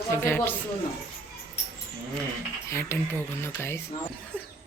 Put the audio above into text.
ഏട്ടൻ പോകുന്നു ഗൈസ്.